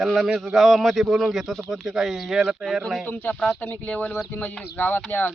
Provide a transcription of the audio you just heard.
त्यांना मी गावामध्ये बोलून घेत होतो, पण ते काही यायला तयार नाही. तुम्ही तुमच्या प्राथमिक लेवलवरती म्हणजे गावातल्या.